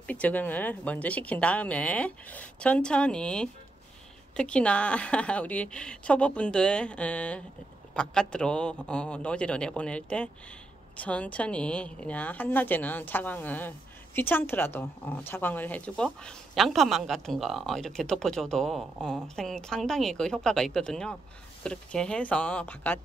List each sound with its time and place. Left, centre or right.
0.0 s a woman's voice: centre